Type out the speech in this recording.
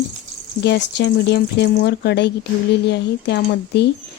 गॅसच्या मीडियम फ्लेमवर कढई ठेवलेली आहे. त्यामध्ये.